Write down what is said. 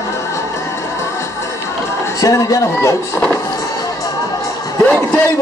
Shannon, heb jij nog wat leuks? DKT.